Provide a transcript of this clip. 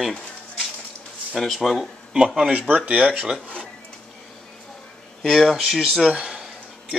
And it's my honey's birthday, actually. Yeah, she's